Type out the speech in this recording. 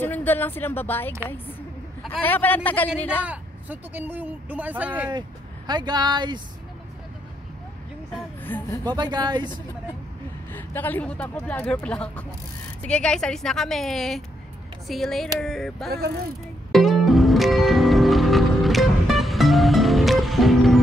Sinundan lang silang babae, guys. Kaya pala ang tagal nila. Suntukin mo yung dumaan sa'yo eh. Hi guys! Yung isa. Bye-bye guys! Nakalimutan ko, vlogger pala ako. Sige guys, alis na kami. See you later. Bye.